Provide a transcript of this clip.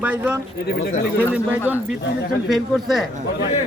ভাইজন Selim ভাইজন election fail করছে।